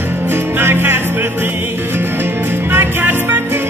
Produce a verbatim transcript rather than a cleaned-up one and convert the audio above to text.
My cat's birthday. My cat's birthday.